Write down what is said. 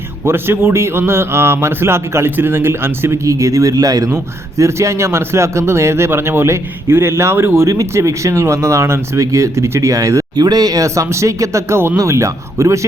കുറച്ചുകൂടി ഒന്ന് മനസ്സിലാക്കി കളിച്ചിരുന്നെങ്കിൽ അൻസിബയ്ക്ക് ഈ ഗതി വരില്ലായിരുന്നു. തീർച്ചയായും ഞാൻ മനസ്സിലാക്കുന്നത് നേരത്തെ പറഞ്ഞ പോലെ ഇവരെല്ലാവരും ഒരുമിച്ച് എവിക്ഷനിൽ വന്നതാണ് അൻസിബയ്ക്ക് തിരിച്ചടിയായത്. ഇവിടെ സംശയിക്കത്തക്ക ഒന്നുമില്ല. ഒരുപക്ഷെ.